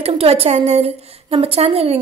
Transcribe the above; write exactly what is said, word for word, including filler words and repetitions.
Welcome to our channel. நம்ம சேனலை.